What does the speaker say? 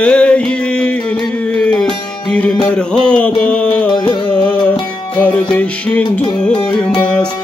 Bir merhabaya kardeşin duymaz.